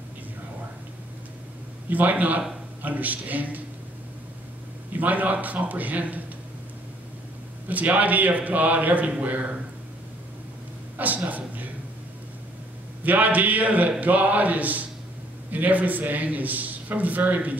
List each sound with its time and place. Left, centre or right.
1.9 s a man's voice: right
4.9 s a man's voice: right
7.6 s a man's voice: right
11.2 s a sound: right
13.0 s a man's voice: right